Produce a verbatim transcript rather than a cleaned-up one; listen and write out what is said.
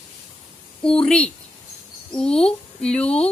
ഉറി, ഉ ലു.